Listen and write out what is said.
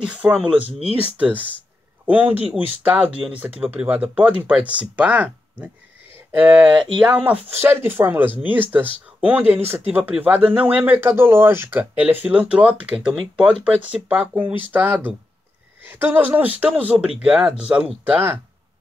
De fórmulas mistas, onde o Estado e a iniciativa privada podem participar, né? E há uma série de fórmulas mistas onde a iniciativa privada não é mercadológica, ela é filantrópica, então também pode participar com o Estado. Então nós não estamos obrigados a lutar.